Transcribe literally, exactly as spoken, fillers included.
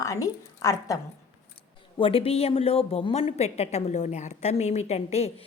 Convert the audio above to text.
అని అర్థము. వడిబియ్యములో బొమ్మను పెట్టటంలోని అర్థం ఏమిటంటే.